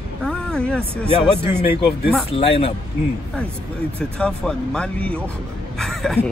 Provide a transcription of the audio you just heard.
Ah, yes. Yeah, what do you make of this lineup? It's a tough one. Mali, oh.